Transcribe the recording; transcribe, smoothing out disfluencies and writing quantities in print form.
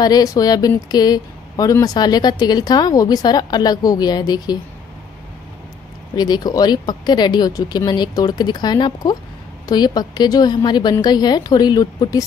सारे सोयाबीन के और मसाले का तेल था वो भी सारा अलग हो गया है। देखिए ये देखो, और ये पक्के रेडी हो चुकी है। मैंने एक तोड़ के दिखाया ना आपको, तो ये पक्के जो है हमारी बन गई है, थोड़ी लुटपुटी।